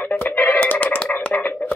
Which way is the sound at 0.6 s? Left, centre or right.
Left.